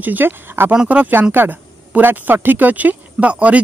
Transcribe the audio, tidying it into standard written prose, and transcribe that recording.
ଯେ ଆପଣଙ୍କର PAN card ପୁରା ସଠିକ୍ ଅଛି ବା।